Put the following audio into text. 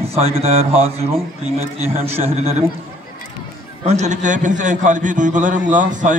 Saygıdeğer Hazirun, kıymetli hemşehrilerim. Öncelikle hepinizi en kalbi duygularımla saygı